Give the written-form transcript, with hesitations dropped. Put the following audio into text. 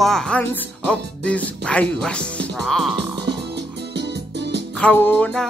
Hands of this virus. Corona.